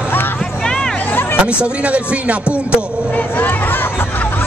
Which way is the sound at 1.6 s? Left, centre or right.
Right.